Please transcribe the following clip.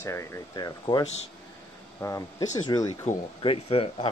Right there, of course. This is really cool. Great for